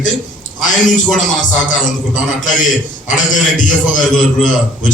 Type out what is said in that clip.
ఆయన నుంచి కూడా మన సహకారం అందుకుంటాం. అట్లాగే అడగగానే డిఎఫ్ఓ గారు కూడా.